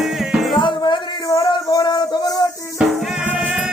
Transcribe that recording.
రాజు మహేంద్ర వారాలు భవనాల తొమరు పట్టిండు.